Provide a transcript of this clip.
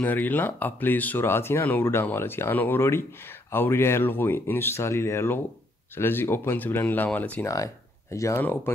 ኢልና ኣብ ፕሌይ ስቶር ኣቲና ነውርዳ ማለት እዩ። ኣነ ኦልሬዲ ኣውሪዳ ኣለኹ፣ ኢንስታል ኢለ ኣለኹ። ስለዚ ኦፐን ትብለኒላ ማለት እዩ ንዓይ። ሕጂ ኣነ ኦፐን።